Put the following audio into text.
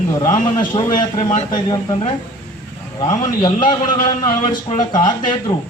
ರಾಮನ ಶೋಭಯಾತ್ರೆ ಮಾಡ್ತಾ ಇದೀವಿ ಅಂತಂದ್ರೆ ರಾಮನ ಎಲ್ಲಾ ಗುಣಗಳನ್ನು ಅಳವಡಿಸ್ಕೊಳ್ಳಕ್ ಆಗದೆ ಇದ್ರು.